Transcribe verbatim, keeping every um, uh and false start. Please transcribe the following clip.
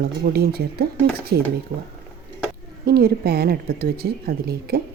മുളക് പൊടിയും ചേർത്ത് മിക്സ് ചെയ്ത് വെക്കുക. ഇനി ഒരു പാൻ അടുപ്പത്ത് വെച്ച് അതിലേക്ക്